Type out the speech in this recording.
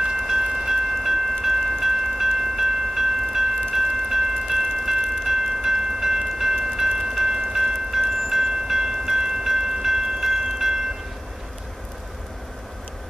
(no speech)